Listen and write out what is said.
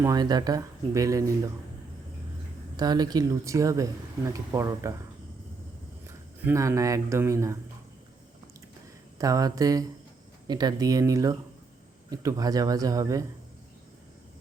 ময়দাটা বেলে নিল। তাহলে কি লুচি হবে নাকি পরোটা? না না, একদমই না। তাওয়াতে এটা দিয়ে নিল, একটু ভাজা ভাজা হবে।